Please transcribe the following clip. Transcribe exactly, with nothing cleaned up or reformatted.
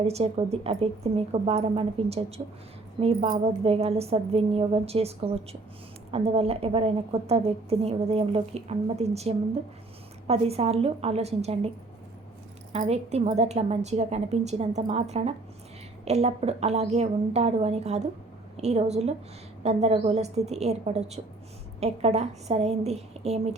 గడిచే కొద్దీ ఆ వ్యక్తి మీకు భారం అనిపించవచ్చు. మీ భావోద్వేగాలు సద్వినియోగం చేసుకోవచ్చు. అందువల్ల ఎవరైనా కొత్త వ్యక్తిని హృదయంలోకి అనుమతించే ముందు పదిసార్లు ఆలోచించండి. ఆ వ్యక్తి మొదట్లో మంచిగా కనిపించినంత మాత్రాన ఎల్లప్పుడూ అలాగే ఉంటాడు అని కాదు. ఈ రోజుల్లో గందరగోళ స్థితి ఏర్పడవచ్చు. ఎక్కడ సరైంది ఏమిటి?